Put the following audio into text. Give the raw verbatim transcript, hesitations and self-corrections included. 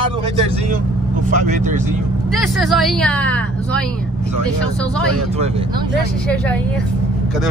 Do Haterzinho, do Fábio Haterzinho. Deixa o zoinha, zoinha. Zoinha, Deixa o seu zoinha. Zoinha, tu vai ver. Não Deixa o seu joinha. Cadê?